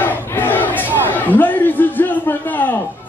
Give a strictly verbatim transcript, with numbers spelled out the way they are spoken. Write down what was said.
Ladies and gentlemen, now.